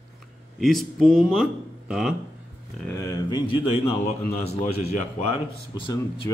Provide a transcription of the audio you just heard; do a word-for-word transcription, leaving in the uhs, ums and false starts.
Espuma, tá? É, vendida aí na lo-, nas lojas de aquário. Se você não tiver